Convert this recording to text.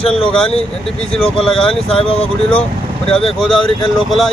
లో కానీ, ఎన్టీపీసీ లోపల కానీ, సాయిబాబా గుడిలో, మరి అదే గోదావరి లోపల.